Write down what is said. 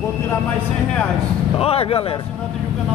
Vou tirar mais R$100. Olha, galera.